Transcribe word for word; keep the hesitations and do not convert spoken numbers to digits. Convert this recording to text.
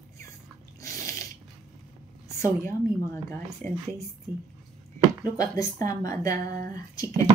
So yummy, mga guys, and tasty. Look at the stomach, the chicken.